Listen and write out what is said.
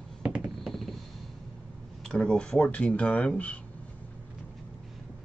It's going to go 14 times.